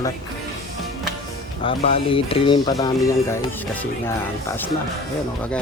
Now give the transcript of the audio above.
Bali, trimming pa namin yan guys kasi nga ang taas na. Ayan o, kagaya.